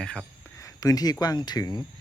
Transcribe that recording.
นะครับ พื้นที่กว้างถึง